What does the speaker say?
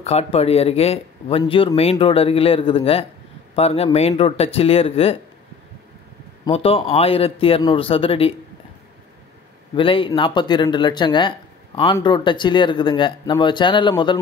காட்பாடி அருகே Vanchiyoor main road அருகிலே இருக்குதுங்க. பாருங்கள், மெயின் ரோடு டச்சிலே இருக்குது. மொத்தம் 1200 சதுரடி, விலை 42 லட்சங்க. ஆன் ரோட் டச்சிலே இருக்குதுங்க. நம்ம சேனலில் முதல்